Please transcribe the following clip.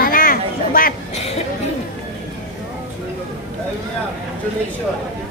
Na, lubat.